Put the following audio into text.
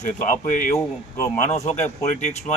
છે. તો આપ એવું માનો છો કે પોલિટિક્સમાં?